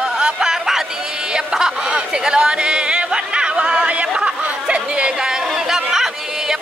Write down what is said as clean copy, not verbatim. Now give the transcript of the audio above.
పార్వతీ సిగలోనే ఉన్నావా చన్ని గంగమ్మ.